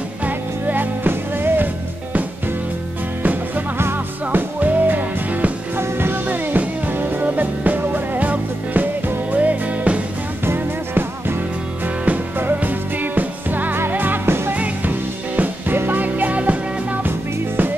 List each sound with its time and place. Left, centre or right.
0.2 s music: right
3.2 s music: right
5.8 s music: right
10.4 s music: right
14.5 s music: right